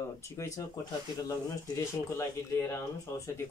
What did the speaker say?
ठिकै छ, कोठातिर लग्नुहोस्, ड्रेसिङको लागि लिएर आउनुहोस्, औषधि।